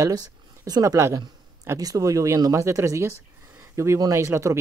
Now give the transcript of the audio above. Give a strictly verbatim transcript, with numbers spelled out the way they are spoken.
Es una plaga. Aquí estuvo lloviendo más de tres días. Yo vivo en una isla tropical.